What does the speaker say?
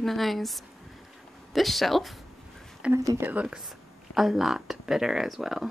Organize this shelf, and I think it looks a lot better as well.